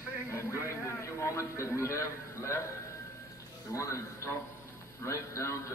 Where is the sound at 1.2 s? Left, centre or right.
Left.